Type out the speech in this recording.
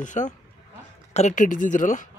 Sir correct ಹಿಡಿದಿದ್ದೀರಲ್ಲ?